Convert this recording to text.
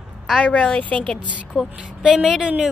I really think it's cool. They made a new